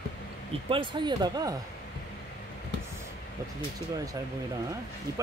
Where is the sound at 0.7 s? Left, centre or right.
Centre.